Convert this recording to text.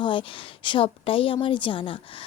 হয়, সবটাই আমার জানা।